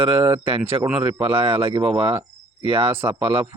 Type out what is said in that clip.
तर त्यांच्याकडून रिप्लाय आला की बाबा या सापाला.